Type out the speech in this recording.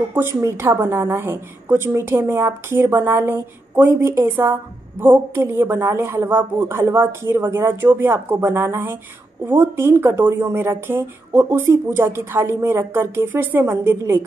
कुछ मीठा बनाना है, कुछ मीठे में आप खीर बना लें, कोई भी ऐसा भोग के लिए बना लें, हलवा खीर वगैरह जो भी आपको बनाना है वो 3 कटोरियों में रखें और उसी पूजा की थाली में रख करके फिर से मंदिर लेकर।